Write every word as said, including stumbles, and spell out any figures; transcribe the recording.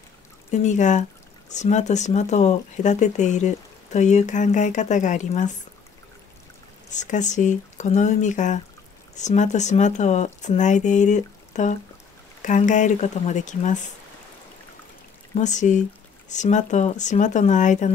海が島と島とを隔てているという考え方があります。しかし、この海が島と島とをつないでいると考えることもできます。もし島と島との間の